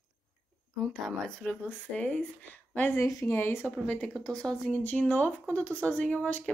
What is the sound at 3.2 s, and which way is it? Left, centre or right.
Speech, left.